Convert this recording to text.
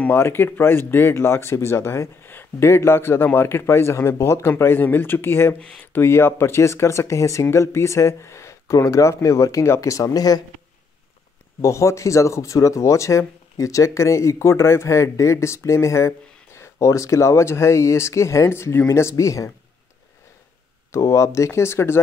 Market price 1.5 lakh से भी ज़्यादा है, 1.5 लाख से ज़्यादा मार्केट प्राइस हमें बहुत कम प्राइस में मिल चुकी है। तो ये आप परचेज़ कर सकते हैं, सिंगल पीस है, क्रोनोग्राफ में वर्किंग आपके सामने है। बहुत ही ज़्यादा खूबसूरत वॉच है, ये चेक करें, इको ड्राइव है, डेट डिस्प्ले में है और इसके अलावा जो है ये इसके हैंड्स ल्यूमिनस भी हैं। तो आप देखें इसका डिज़ाइन।